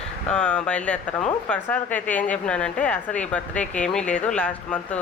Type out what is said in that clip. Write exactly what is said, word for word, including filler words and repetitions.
ఆ, బయలుదేరుతున్నాము. ప్రసాద్కి అయితే ఏం చెప్పినానంటే, అసలు ఈ బర్త్డేకి ఏమీ లేదు, లాస్ట్ మంత్.